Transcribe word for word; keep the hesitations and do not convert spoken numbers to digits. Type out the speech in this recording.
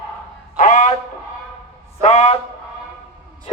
आठ, सात.